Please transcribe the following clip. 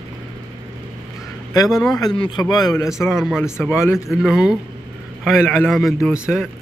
أيضا واحد من الخبايا والاسرار مال السبالت انه هاي العلامة ندوسها.